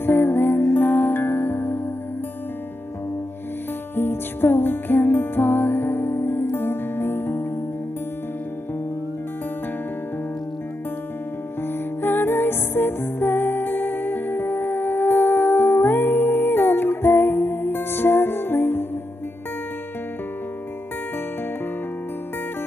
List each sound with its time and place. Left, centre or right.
0.0 s music: left
3.9 s music: left
12.0 s music: left